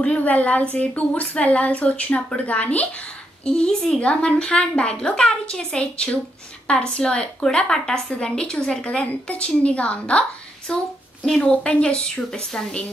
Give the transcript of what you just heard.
ఊర్లు వెళ్ళాల్సి, టూర్స్ వెళ్ళాల్సి వచ్చినప్పుడు కానీ ఈజీగా మనం హ్యాండ్ బ్యాగ్లో క్యారీ చేసేయచ్చు. పర్స్లో కూడా పట్టేస్తుందండి. చూసారు కదా ఎంత చిన్నిగా ఉందో. సో నేను ఓపెన్ చేసి చూపిస్తాను దీన్ని.